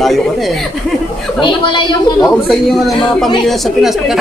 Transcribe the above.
Tayo ka na eh. Eh, wala yung ano. O, kumusta yung ano, mga pamilya sa Pinas?